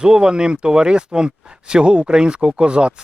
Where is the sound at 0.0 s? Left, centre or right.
Right.